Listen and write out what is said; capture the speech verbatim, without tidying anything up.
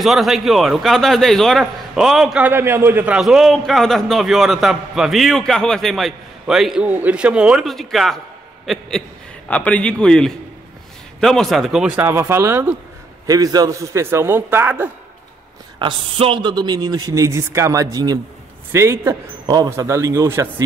Horas sai que hora? O carro das dez horas, ó, o carro da meia-noite atrasou, o carro das nove horas tá pra vir, o carro vai ser mais. Aí, o, ele chamou ônibus de carro. Aprendi com ele. Então, moçada, como eu estava falando, revisão da suspensão montada, a solda do menino chinês escamadinha feita. Ó, moçada, alinhou o chassi.